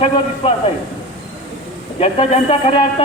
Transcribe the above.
विश्वास आहे, ज्यांचा ज्यांचा खऱ्या अर्थानं.